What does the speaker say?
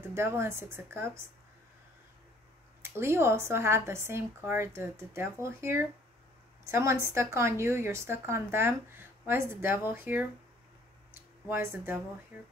The Devil and Six of Cups. Leo also had the same card, the Devil here. Someone's stuck on you, you're stuck on them. Why is the Devil here? Why is the Devil here?